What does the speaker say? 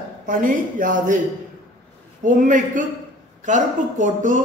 பணி யாது? பொம்மைக்கு கருப்பு கோட்டு.